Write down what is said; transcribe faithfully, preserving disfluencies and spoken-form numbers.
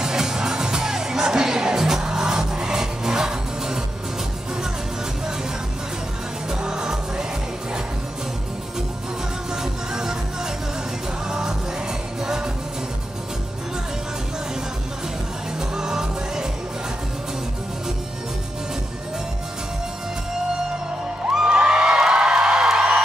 My baby.